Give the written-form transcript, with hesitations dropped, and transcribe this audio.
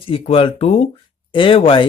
Equal to ay.